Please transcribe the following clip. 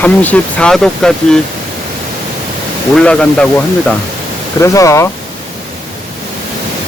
34도까지 올라간다고 합니다. 그래서.